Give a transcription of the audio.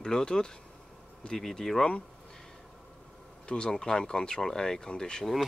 Bluetooth, DVD-ROM, 2-zone climate control, air conditioning.